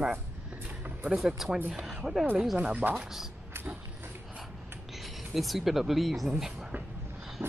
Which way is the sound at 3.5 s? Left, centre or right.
Right.